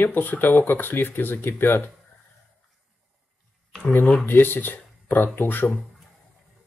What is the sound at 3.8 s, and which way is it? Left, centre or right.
Speech, left.